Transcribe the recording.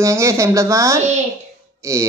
कहेंगे 7 + 1 8। 8।